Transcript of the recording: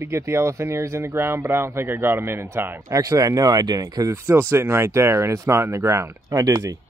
To get the elephant ears in the ground, but I don't think I got them in time. Actually, I know I didn't because it's still sitting right there and it's not in the ground. Huh, Dizzy?